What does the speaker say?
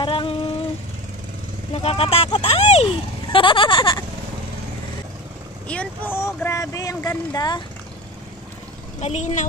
Parang nakakatakot. Ay! Yun po, oh, grabe, ang ganda. Malinaw.